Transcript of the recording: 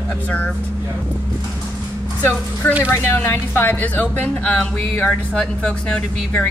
Observed. So currently right now 95 is open. We are just letting folks know to be very